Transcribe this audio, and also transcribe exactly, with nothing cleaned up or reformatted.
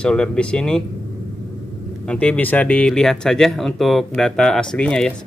Solder di sini. Nanti bisa dilihat saja untuk data aslinya ya.